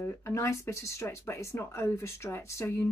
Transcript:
A nice bit of stretch, but it's not overstretched, so you